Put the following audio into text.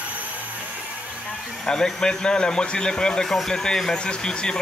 Avec maintenant la moitié de l'épreuve de compléter, Mathis Cloutier.